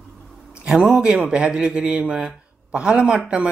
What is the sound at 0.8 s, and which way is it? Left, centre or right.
A man's voice, centre.